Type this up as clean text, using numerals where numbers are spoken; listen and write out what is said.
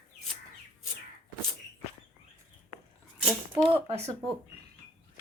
ఉప్పు, పసుపు.